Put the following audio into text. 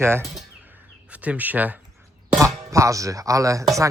W tym się parzy, ale zanim